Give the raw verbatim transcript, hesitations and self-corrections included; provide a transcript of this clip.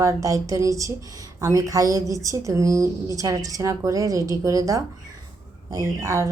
দায়িত্ব নিচ্ছি, আমি খাইয়ে দিচ্ছি, তুমি বিছানা টিছানা করে রেডি করে দাও। এই আর।